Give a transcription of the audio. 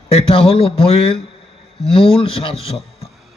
এটা হলো বইয়ের মূল সারসত্তা।